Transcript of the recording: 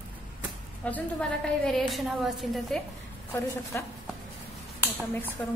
अजून तुम्हाला काही व्हेरिएशन हवं असेल तर ते करू शकता. आता मिक्स करून.